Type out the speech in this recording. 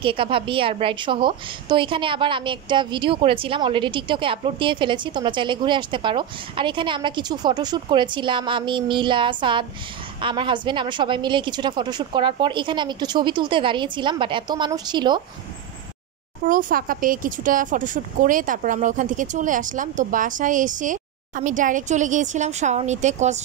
কেকা ভাবি আর ব্রাইড সহ। তো এখানে আবার আমি একটা ভিডিও করেছিলাম, অলরেডি টিকটকে আপলোড দিয়ে ফেলেছি, তোমরা চাইলে ঘুরে আসতে পারো। আর এখানে আমরা কিছু ফটোশ্যুট করেছিলাম, আমি, মিলা, সাদ, আমার হাজবেন্ড, আমরা সবাই মিলে কিছুটা ফটোশ্যুট করার পর এখানে আমি একটু ছবি তুলতে দাঁড়িয়েছিলাম, বাট এত মানুষ ছিল, পুরো ফাঁকা পেয়ে কিছুটা ফটোশ্যুট করে তারপর আমরা ওখান থেকে চলে আসলাম। তো বাসায় এসে আমি ডাইরেক্ট চলে গিয়েছিলাম শাওয়ার নিতে, কজ।